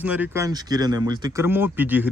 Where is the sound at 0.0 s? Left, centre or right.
Centre.